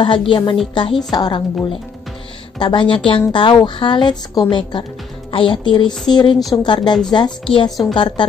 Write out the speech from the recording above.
Bahagia menikahi seorang bule. Tak banyak yang tahu Khaled Schoemaker, ayah tiri Shireen Sungkar dan Zaskia Sungkar,